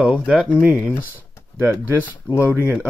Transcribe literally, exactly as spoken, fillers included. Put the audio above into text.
So that means that this loading and